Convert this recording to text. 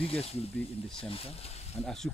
Biggest will be in the center, and as you